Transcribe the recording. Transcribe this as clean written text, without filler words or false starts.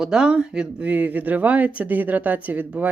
Вода відривається, дегідратація відбувається.